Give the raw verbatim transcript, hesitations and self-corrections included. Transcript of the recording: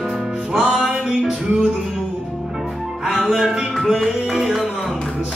Fly me to the moon and let me play among the